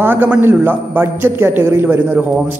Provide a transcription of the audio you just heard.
വാഗമണ്ണിലുള്ള budget കാറ്റഗറിയിൽ വരുന്ന ഒരു ഹോം